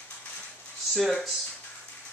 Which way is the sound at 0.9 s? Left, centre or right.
Centre.